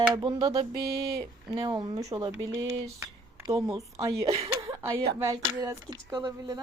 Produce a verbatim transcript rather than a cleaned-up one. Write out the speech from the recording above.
Bunda da bir ne olmuş olabilir? Domuz, ayı. Ayı belki biraz küçük olabilir.